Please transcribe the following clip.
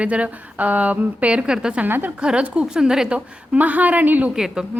जर पेअर करत असाल ना तर खरंच खूप सुंदर येतो, महाराणी लुक येतो.